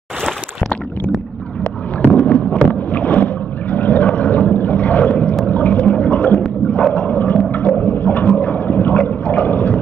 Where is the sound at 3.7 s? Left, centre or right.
Left.